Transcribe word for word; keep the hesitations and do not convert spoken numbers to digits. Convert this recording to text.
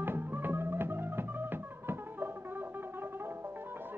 (no speech)